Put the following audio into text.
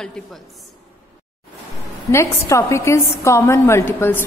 Multiples. Next topic is common multiples.